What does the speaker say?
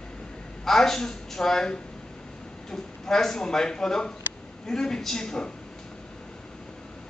I should try to price on my product a little bit cheaper.